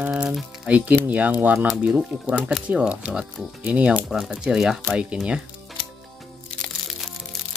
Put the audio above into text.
Paikin yang warna biru ukuran kecil sobatku. Ini yang ukuran kecil ya paikinnya.